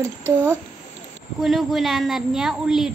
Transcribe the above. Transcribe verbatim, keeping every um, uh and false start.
കൊടുത്തു. കുനുകുനാന്നരിഞ്ഞ ഉള്ളി.